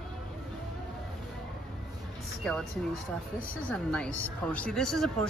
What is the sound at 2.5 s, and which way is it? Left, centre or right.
Speech, centre.